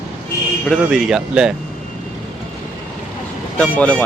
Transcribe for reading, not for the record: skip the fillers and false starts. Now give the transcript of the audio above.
ഇവിടുന്ന് തിരിക്കാം അല്ലേ? ഇഷ്ടം പോലെ.